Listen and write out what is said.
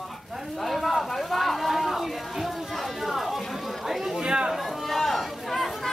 나연아, 나연아! 야.